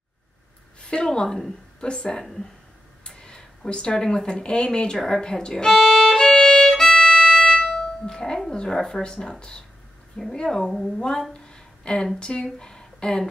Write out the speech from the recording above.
Fiddle one, Bussen. We're starting with an A major arpeggio. Okay, those are our first notes. Here we go. 1 and 2 and